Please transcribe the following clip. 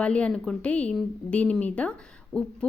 అనుకుంటే దీని మీద ఉప్పు.